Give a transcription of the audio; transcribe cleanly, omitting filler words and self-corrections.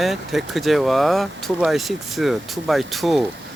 데크재와 2x6, 2x2.